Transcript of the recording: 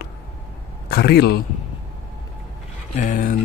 Carril. And